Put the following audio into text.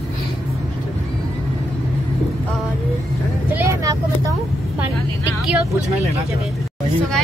और चलिए मैं आपको मिलता हूँ टिक्की और कुछ नहीं लेना।